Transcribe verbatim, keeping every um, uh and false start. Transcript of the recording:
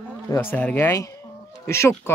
Ő a Szergej. Ő sokkal